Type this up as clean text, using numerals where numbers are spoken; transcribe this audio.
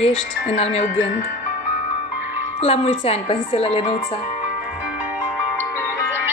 Ești în al meu gând. La mulți ani, Pensela Lenuța!